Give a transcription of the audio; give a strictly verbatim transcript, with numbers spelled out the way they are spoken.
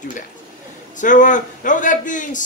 Do that. So, uh, now that being